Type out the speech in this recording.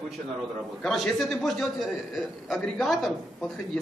Куча народу работает. Короче, если ты будешь делать агрегатор, подходи.